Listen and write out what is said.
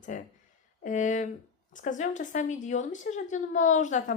Wskazują czasami Dune. Myślę, że Dune można tam.